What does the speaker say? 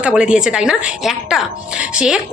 বলে দিয়েছে, তাই না? একটা সে।